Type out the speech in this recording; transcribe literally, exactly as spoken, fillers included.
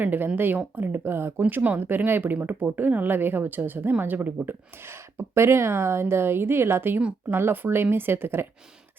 ரெண்டு வெந்தயம், ரெண்டு கொஞ்சமாக வந்து பெருங்காய பொடி மட்டும் போட்டு நல்லா வேக வச்சு வச்சுருந்தேன். மஞ்சள் பொடி போட்டு பெரு இந்த இது எல்லாத்தையும் நல்லா ஃபுல்லையுமே சேர்த்துக்கிறேன்.